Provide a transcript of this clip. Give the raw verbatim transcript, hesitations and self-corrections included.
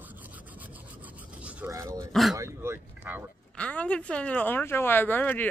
Straddling. Why are you like power? I don't keep saying you don't understand why I already.